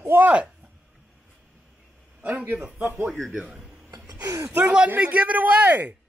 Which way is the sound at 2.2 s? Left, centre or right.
Right.